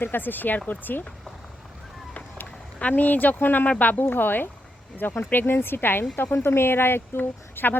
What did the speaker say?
কাছে শেয়ার করছি। আমি যখন আমার বাবু হয়, যখন প্রেগনেন্সি টাইম, তখন তো মেয়েরা একটু স্বাভাবিক।